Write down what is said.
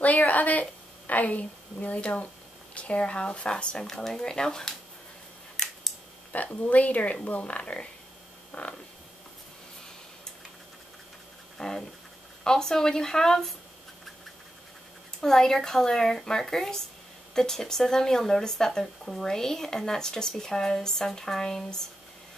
Layer of it. I really don't care how fast I'm coloring right now, but later it will matter. And also, when you have lighter color markers, the tips of them, you'll notice that they're gray, and that's just because sometimes